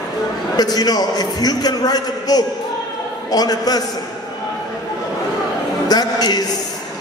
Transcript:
But you know, if you can write a book on a person, that is